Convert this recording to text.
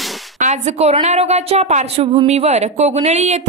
आज कोरोना रोगाच्या पार्श्वभूमीवर कोगनोळी येथे.